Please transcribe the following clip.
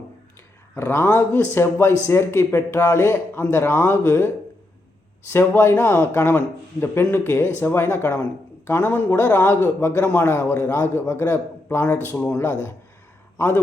ராகு செவ்வாய் சேர்க்கை பெற்றாலே அந்த ராகு செவ்வாய்னா கணவன், இந்த பெண்ணுக்கு செவ்வாய்னா கணவன், கணவன் கூட ராகு வக்ரமான ஒரு ராகு வக்ர பிளானட் சொல்லுவோம்ல, அது.